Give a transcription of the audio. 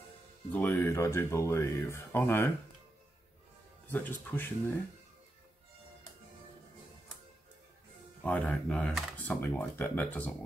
Glued, I do believe. Oh no. Does that just push in there? I don't know. Something like that. That doesn't